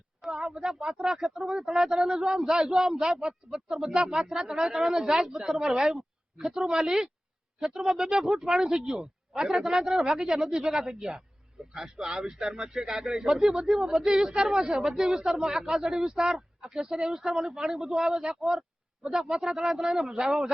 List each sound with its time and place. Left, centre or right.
0.2 s a sound: centre
0.4 s speech: centre
14.7 s speech: centre